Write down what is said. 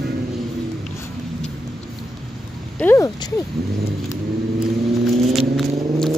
Ooh, tree.